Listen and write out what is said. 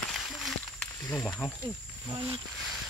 ดึงลงบ่ เฮา น้อยหนึ่ง